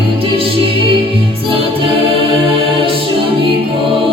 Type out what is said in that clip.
Тиші за те, що ніколи.